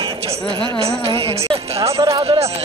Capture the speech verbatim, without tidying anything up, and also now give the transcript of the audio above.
आओ थोड़ा आओ थोड़ा।